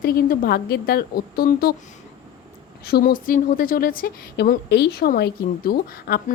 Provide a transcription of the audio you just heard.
কিন্তু ভাগ্যের দ্বার অত্যন্ত সুমসৃণ হতে চলেছে এবং এই সময় কিন্তু আপনার।